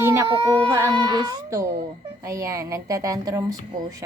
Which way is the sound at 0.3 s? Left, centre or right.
Right.